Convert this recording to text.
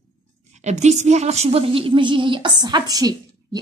بديت بها على خاطر الوضعية الإدماجية هي أصعب شيء.